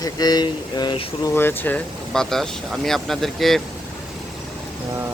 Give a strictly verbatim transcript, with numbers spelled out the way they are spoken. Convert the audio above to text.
থেকেই শুরু হয়েছে বাতাস। আমি আপনাদেরকে।